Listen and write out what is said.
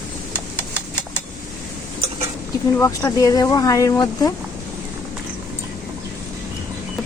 Tiffin বক্সটা দিয়ে দেবো হাঁড়ির মধ্যে।